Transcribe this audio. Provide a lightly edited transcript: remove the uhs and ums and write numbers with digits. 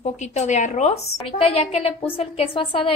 Un poquito de arroz. Ahorita ya que le puse el queso asadero,